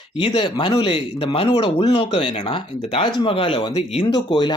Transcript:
இந்த மனுவோட உள்நோக்கம் என்னன்னா, இந்த தாஜ்மஹாலை வந்து இந்து கோயிலா